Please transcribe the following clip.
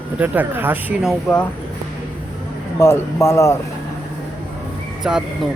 এটা একটা ঘাসি নৌকা, মালার চাঁদ।